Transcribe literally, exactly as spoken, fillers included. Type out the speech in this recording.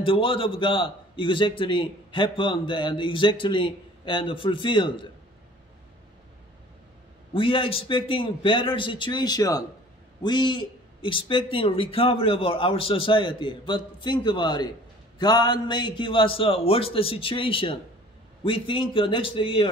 The word of God exactly happened and exactly and fulfilled. We are expecting better situation. We expecting recovery of our, our society. But think about it. God may give us a worse situation. We think uh, next year.